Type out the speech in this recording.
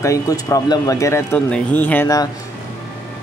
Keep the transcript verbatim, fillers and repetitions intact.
कहीं कुछ प्रॉब्लम वगैरह तो नहीं है ना।